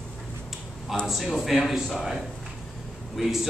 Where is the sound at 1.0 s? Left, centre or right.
Centre.